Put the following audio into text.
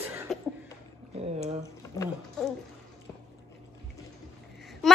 Yeah.